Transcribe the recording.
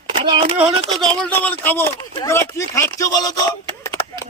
আরে আমি হলে তো ডবল ডবল খাবো, এরা কি খাচ্ছ বলো তো?